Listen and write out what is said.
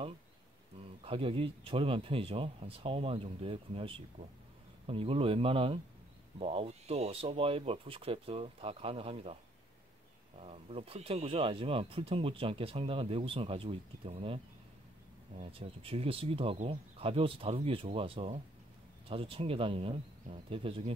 가격이 저렴한 편이죠. 한 4, 5만원 정도에 구매할 수 있고, 그럼 이걸로 웬만한 뭐 아웃도어, 서바이벌, 부시크래프트 다 가능합니다. 물론 풀탱 구조는 아니지만 풀탱 못지않게 상당한 내구성을 가지고 있기 때문에 제가 좀 즐겨 쓰기도 하고 가벼워서 다루기에 좋아서 자주 챙겨 다니는 대표적인.